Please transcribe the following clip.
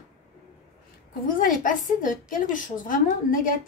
Que vous allez passer de quelque chose vraiment négatif.